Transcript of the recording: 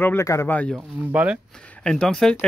Roble carballo, ¿vale? Entonces,